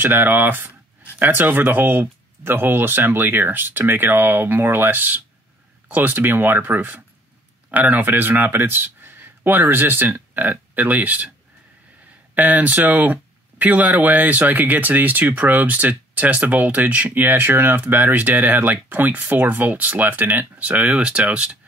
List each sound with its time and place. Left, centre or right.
0.0 s speech: right
12.4 s speech: right